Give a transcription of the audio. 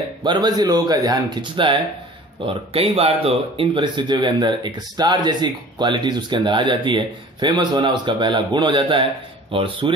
बरबस ही लोगों का ध्यान खींचता है और कई बार तो इन परिस्थितियों के अंदर एक स्टार जैसी क्वालिटीज उसके अंदर आ जाती है। फेमस होना उसका पहला गुण हो जाता है और सूर्य।